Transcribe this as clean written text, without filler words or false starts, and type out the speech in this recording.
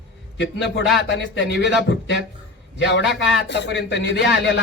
तिथनं पुढं आता नुसत्या निविदा फुटत्यात. जेवढा काय आतापर्यंत निधी आलेला.